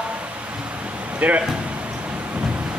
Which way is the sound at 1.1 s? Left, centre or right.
Right.